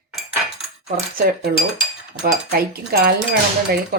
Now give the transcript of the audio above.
കുറച്ചേ ഉള്ളൂ. അപ്പോൾ കൈക്കും കാലിനും വേണമെന്നുണ്ടെങ്കിൽ.